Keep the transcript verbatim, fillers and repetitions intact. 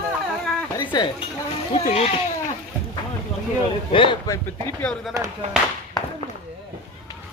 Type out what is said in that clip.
ஹரிசே, ஊத்து ஊத்து. ஏய், இப்ப இப்ப திருப்பி அவருக்கு தானே அடிச்சான்.